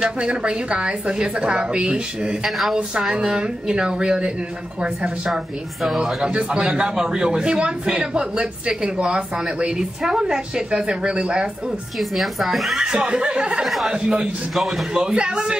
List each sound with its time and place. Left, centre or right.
0.2 s a woman's voice: centre
2.4 s a man's voice: centre
12.0 s speech: centre
12.8 s a man's voice: centre
14.5 s speech: centre
15.0 s a man's voice: centre